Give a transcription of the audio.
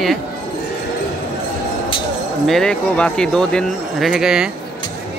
है। मेले को बाकी 2 दिन रह गए हैं।